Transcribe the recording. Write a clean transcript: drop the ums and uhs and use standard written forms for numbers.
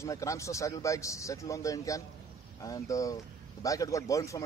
My Cramster saddlebags settled on the end can, and the bag had got burned from